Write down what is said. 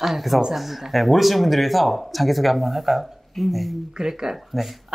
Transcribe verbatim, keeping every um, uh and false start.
아유, 그래서 감사합니다. 네, 모르시는 분들을 위해서 자기소개 한번 할까요? 음, 네. 그럴까요? 네.